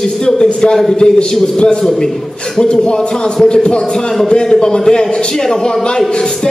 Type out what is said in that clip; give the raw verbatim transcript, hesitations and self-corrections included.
She still thanks God every day that she was blessed with me. Went through hard times, working part-time, abandoned by my dad. She had a hard life.